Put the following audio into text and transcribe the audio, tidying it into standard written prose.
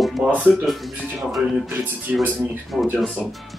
массы, то есть приблизительно в районе 38, ну вот я сам.